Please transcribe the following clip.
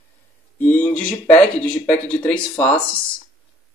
E em Digipack de três faces.